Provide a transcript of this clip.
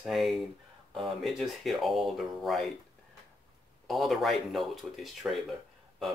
Insane. It just hit all the right notes with this trailer.